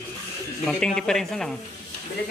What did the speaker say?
Konting diferensya lang.